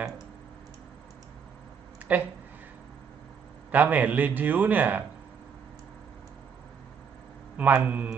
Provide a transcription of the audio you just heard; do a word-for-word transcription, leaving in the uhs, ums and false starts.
เอ๊ะ Damage Reduce เนี่ย มัน